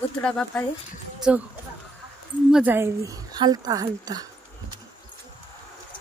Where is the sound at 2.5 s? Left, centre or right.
Centre.